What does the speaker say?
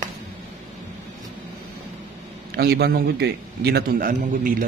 Ang iban man gud kay ginatun-an man gud nila.